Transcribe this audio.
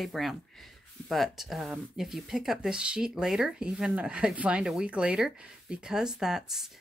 Brown. But if you pick up this sheet later, even I find a week later, because that's